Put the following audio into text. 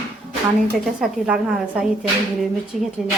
आणि त्याच्यासाठी लागणारं साहित्य मी हिरवी मिरची घेतलेली.